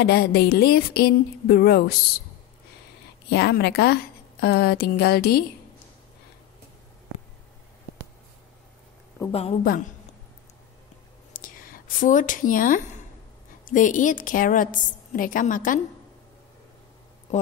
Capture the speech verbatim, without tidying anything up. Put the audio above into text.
Ada they live in burrows. Ya, mereka uh, tinggal di lubang-lubang. Foodnya, they eat carrots. Mereka makan.